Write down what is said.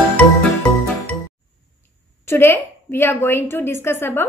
Today we are going to discuss about